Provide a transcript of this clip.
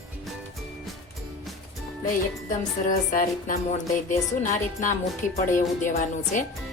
આપણે એકદમ સરસ આ રીતના મોણ દઈ દેશું ને આ રીતના મુઠ્ઠી પડે એવું દેવાનું છે.